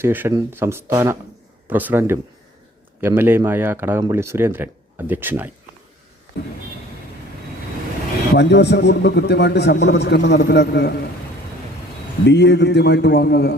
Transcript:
Association സംസ്ഥാന പ്രസിഡന്റും MLA-യുമായ കടകംപള്ളി സുരേന്ദ്രൻ അധ്യക്ഷനായി. 5 വർഷം കൂടുമ്പോൾ കൃത്യമായിട്ട് ശമ്പള പരിഷ്കരണം നടപ്പിലാക്കുക, DA കൃത്യമായിട്ട് വാങ്ങുക.